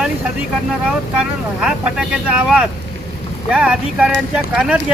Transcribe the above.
साजरी करणार आहोत, कारण हा फटाक्याचा आवाज त्या अधिकाऱ्यांच्या कानात.